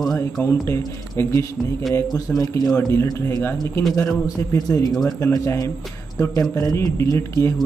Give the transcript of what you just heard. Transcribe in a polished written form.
वह account exist नहीं करेगा, कुछ समय के लिए वह डिलीट रहेगा। लेकिन अगर हम उसे फिर से रिकवर करना चाहें तो टेम्परेरी डिलीट किए हुए।